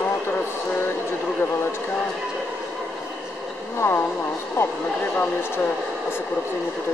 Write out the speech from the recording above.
No teraz idzie druga waleczka. No, spoko, nagrywam jeszcze asekuracyjnie tutaj.